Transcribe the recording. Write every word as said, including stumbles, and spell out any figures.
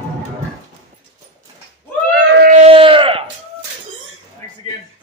Yeah! Thanks again.